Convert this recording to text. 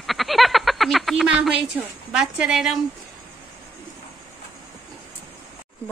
তুমি কি মা হয়েছো? বাচ্চারা এরম।